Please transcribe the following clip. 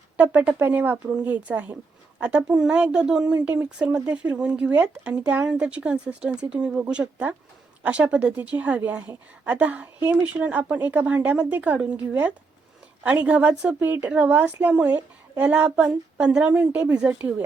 टप्प्याटप्प्याने वापरून घ्यायचं आहे. आता पुन्हा एकदा 2 मिनिटे मिक्सरमध्ये फिरवून घेऊयात आणि त्यानंतरची कन्सिस्टन्सी तुम्ही बघू शकता, अशा पद्धतीची हवी आहे. आता हे मिश्रण आपण एका भांड्यामध्ये काढून घेऊयात आणि गव्हाचं पीठ रवा असल्यामुळे याला आपण 15 मिनिटे भिजत ठेवूयात.